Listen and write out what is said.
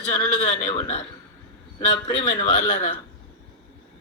జనులుగానే ఉన్నారు. నా ప్రియమైన వాళ్ళారా.